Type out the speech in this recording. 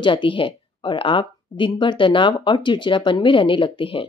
जाती है और आप दिन भर तनाव और चिड़चिड़ापन में रहने लगते हैं।